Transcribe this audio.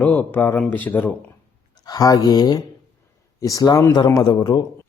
ಪ್ರಾರಂಭಿಸಿದರು. ಹಾಗೆಯೇ ಇಸ್ಲಾಂ ಧರ್ಮದವರು.